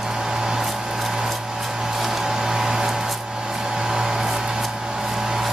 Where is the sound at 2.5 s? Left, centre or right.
Centre.